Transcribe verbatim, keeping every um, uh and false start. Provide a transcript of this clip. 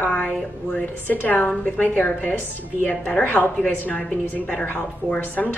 I would sit down with my therapist via BetterHelp. You guys know I've been using BetterHelp for some